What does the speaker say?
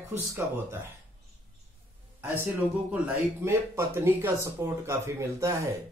खुश कब होता है? ऐसे लोगों को लाइफ में पत्नी का सपोर्ट काफी मिलता है।